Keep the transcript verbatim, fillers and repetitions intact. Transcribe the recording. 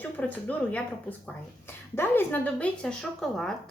Цю процедуру я пропускаю. Далі знадобиться шоколад.